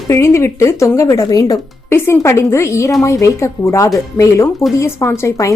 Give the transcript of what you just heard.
பிழிந்துவிட்டு தொங்கவிட வேண்டும். பிசின் படிந்து ஈரமாய் வைக்கக்கூடாது. மேலும் புதிய ஸ்பாஞ்சை.